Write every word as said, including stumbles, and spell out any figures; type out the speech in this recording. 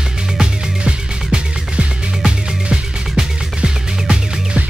(no speech)